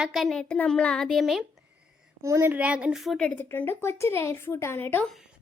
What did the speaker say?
ഉണ്ടാക്കാനായിട്ട് നമ്മൾ ആദ്യമേ 3 ഡ്രാഗൺ ഫ്രൂട്ട് എടുത്തിട്ടുണ്ട്. കൊച്ചു ഡ്രാഗൺ ഫ്രൂട്ടാണ് കേട്ടോ.